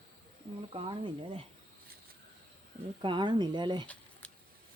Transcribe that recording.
നിങ്ങൾ കാണുന്നില്ല അല്ലേ? ഇത് കാണുന്നില്ല അല്ലേ?